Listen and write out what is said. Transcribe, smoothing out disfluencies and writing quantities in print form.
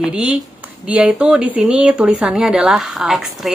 Jadi dia itu di sini tulisannya adalah extrait.